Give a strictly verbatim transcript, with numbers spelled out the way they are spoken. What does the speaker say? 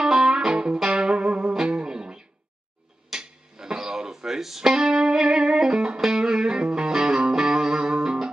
And not out of phase.